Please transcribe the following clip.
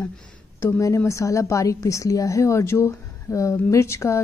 तो मैंने मसाला बारीक पीस लिया है और जो मिर्च का।